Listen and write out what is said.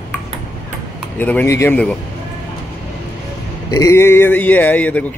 ये देखो इनकी गेम देखो, ये है, ये देखो।